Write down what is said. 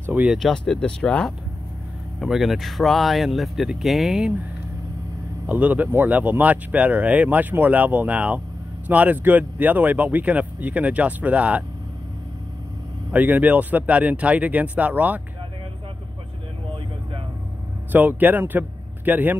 So we adjusted the strap and we're going to try and lift it again. A little bit more level, much better, eh? Much more level now. It's not as good the other way, but you can adjust for that. Are you going to be able to slip that in tight against that rock? Yeah, I think I just have to push it in while he goes down. So get him